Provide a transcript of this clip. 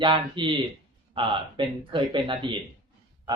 ย่านที่ เคยเป็นอดีต